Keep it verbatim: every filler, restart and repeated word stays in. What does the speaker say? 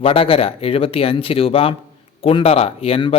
വടകര എഴുപത്തി അഞ്ച് രൂപ, കുണ്ടറ എൺപത്.